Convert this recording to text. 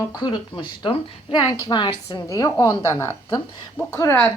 Kurutmuştum. Renk versin diye ondan attım. Bu kurabiye.